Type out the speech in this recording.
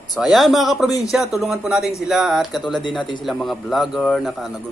So ayan mga kaprobinsya, tulungan po natin sila at katulad din natin sila mga vlogger na.